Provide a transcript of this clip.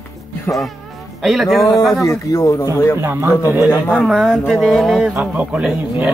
Ahí la tiene en la casa. Sí, es que yo no soy la amante de él. Amante de él. ¿A poco le es infiel?